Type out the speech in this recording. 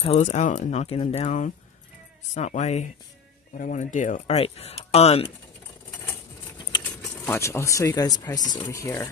Pillows out and knocking them down. It's not what I want to do. All right. Watch, I'll show you guys prices over here.